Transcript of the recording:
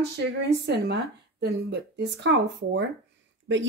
Sugar and cinnamon than what is called for. But